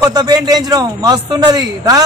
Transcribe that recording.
కొత్త పెయింట్ వేయించడం మస్తున్నది.